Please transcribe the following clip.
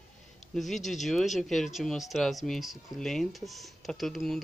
No vídeo de hoje eu quero te mostrar as minhas suculentas. Tá todo mundo